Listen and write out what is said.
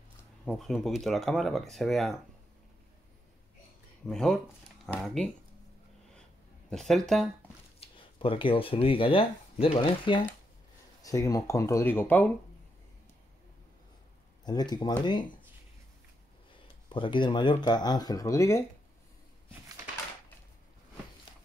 Vamos a subir un poquito la cámara para que se vea mejor. Aquí, del Celta. Por aquí José Luis Gayà, del Valencia. Seguimos con Rodrigo Paul, Atlético Madrid. Por aquí del Mallorca, Ángel Rodríguez.